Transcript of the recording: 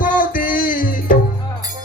বৌদি।